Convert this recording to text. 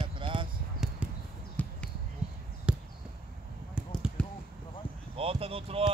Atrás. Volta no trote.